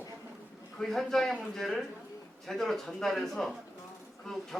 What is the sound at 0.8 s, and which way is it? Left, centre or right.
Speech, centre.